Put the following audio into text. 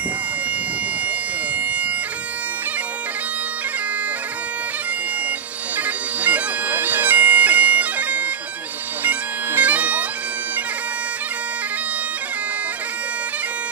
(no speech)